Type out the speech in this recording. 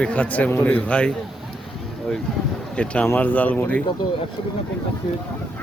খাচ্ছে মনির ভাই। এটা আমার ঝালমুড়ি। কত 100 ফিট না 50 ফিট?